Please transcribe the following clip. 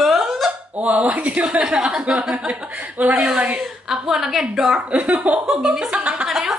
Banget. Wah, gimana aku? Ulangi, ulangi. Aku anaknya dark. Gini sih, ini kan.